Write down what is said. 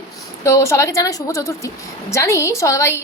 তো সবাইকে জানাই শুভ চতুর্থী। জানি সবাই।